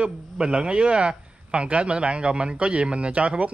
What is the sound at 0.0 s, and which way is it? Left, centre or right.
A man's voice, right.